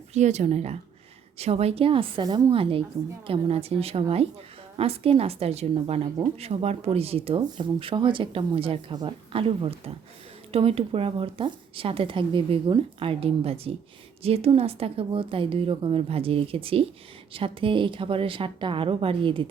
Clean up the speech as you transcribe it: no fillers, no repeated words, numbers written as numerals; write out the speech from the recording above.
প্রিয়জনেরা, সবাইকে আসসালামু আলাইকুম। কেমন আছেন সবাই? আজকে নাস্তার জন্য বানাবো সবার পরিচিত এবং সহজ একটা মজার খাবার আলু ভর্তা, টমেটো পোড়া ভর্তা, সাথে থাকবে বেগুন আর ডিম ভাজি। যেহেতু নাস্তা খাবো তাই দুই রকমের ভাজি রেখেছি, সাথে এই খাবারের স্বাদটা আরও বাড়িয়ে দিতে।